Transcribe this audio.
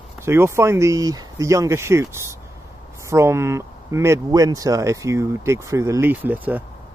So you'll find the younger shoots from midwinter if you dig through the leaf litter.